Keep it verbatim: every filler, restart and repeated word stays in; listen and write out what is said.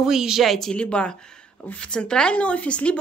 Вы езжаете либо в центральный офис, либо